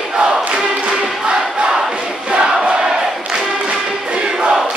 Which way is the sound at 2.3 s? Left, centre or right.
Right.